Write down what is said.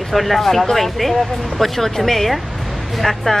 Son las 5:20, 8, 8 y media. Hasta